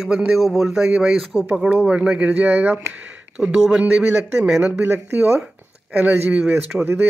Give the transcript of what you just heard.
एक बंदे को बोलता है कि भाई इसको पकड़ो वरना गिर जाएगा, तो दो बंदे भी लगते, मेहनत भी लगती और एनर्जी भी वेस्ट होती। तो।